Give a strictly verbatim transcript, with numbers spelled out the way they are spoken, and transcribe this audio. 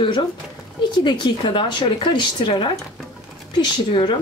iki dakika daha şöyle karıştırarak pişiriyorum.